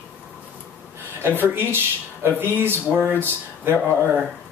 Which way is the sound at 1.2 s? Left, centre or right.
Right.